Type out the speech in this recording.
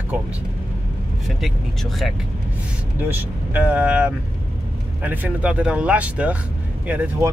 Komt. Vind ik niet zo gek. Dus, en ik vind het altijd dan lastig. Ja, dit hoort.